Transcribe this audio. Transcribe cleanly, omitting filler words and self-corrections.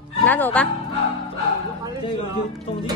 拿走吧。这个就冬季。